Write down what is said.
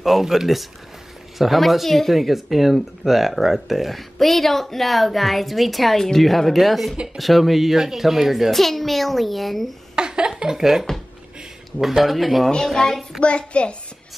Oh goodness. So how much do you think is in that right there? We don't know, guys. We tell you. Do you have a guess? Show me your, tell me your guess. 10 million. Okay. What about you, Mom? And guys, with this.